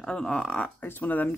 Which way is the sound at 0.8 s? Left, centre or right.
Left.